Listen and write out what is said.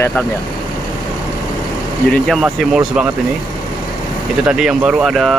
Kelihatannya. Unitnya masih mulus banget ini. Itu tadi yang baru ada.